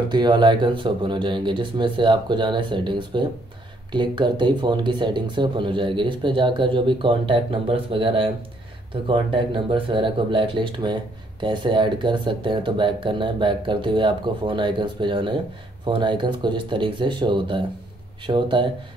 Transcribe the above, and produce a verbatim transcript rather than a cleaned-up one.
करते ही all icons open हो जाएंगे, जिसमें से आपको जाना है सेटिंग्स पे। क्लिक करते ही फ़ोन की सेटिंग्स ओपन हो जाएगी, जिस पे जाकर जो भी कॉन्टैक्ट नंबर्स वगैरह है तो कॉन्टैक्ट नंबर्स वगैरह को ब्लैक लिस्ट में कैसे ऐड कर सकते हैं। तो बैक करना है, बैक करते हुए आपको फ़ोन आइकन्स पे जाना है। फ़ोन आइकन्स को जिस तरीके से शो होता है शो होता है।